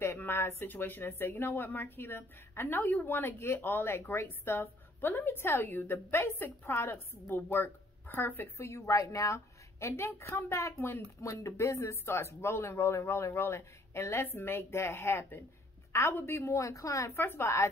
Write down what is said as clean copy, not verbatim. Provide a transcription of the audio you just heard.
At my situation and say, you know what, Markita, I know you want to get all that great stuff, but let me tell you, the basic products will work perfect for you right now. And then come back when the business starts rolling, rolling, rolling, rolling, and let's make that happen. I would be more inclined. First of all, I